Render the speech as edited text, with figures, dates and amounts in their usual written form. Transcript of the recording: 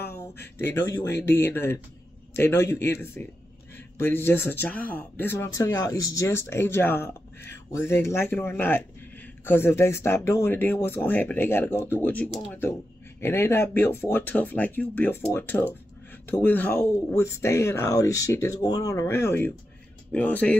They know you ain't did nothing. They know you innocent. But it's just a job. That's what I'm telling y'all. It's just a job. Whether they like it or not. Because if they stop doing it, then what's going to happen? They got to go through what you're going through. And they not built for a tough like you built for a tough. To withstand all this shit that's going on around you. You know what I'm saying?